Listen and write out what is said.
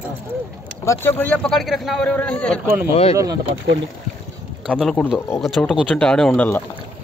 बच्चों को भैया पकड़ के रखना और नहीं। పట్టుకోండి, మా పిల్లల్ని పట్టుకోండి. కదలకూడదు, ఒక చోట కూర్చుంటే ఆడే ఉండాల.